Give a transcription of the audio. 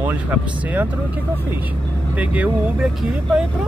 Ônibus para pro centro, o que que eu fiz? Peguei o Uber aqui para ir pro